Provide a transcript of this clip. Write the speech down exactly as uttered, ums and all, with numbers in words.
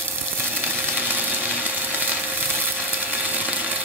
(no speech)